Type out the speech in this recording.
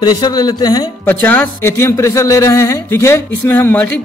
Pressure ले लेते हैं, 50 ATM pressure ले रहे हैं, ठीक है। इसमें हम मल्टी